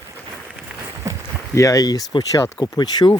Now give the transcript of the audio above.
Я її спочатку почув.